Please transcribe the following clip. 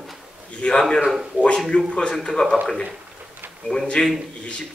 2하면은 56%가 박근혜, 문재인